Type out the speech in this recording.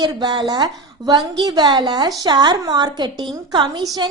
வேலை, வங்கி வேலை, share marketing, commission.